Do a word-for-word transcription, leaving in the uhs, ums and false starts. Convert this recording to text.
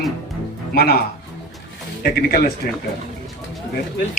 మన technical assistant.